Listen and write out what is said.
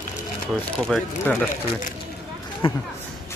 तो इसको फेंकते हैं डस्टबिन।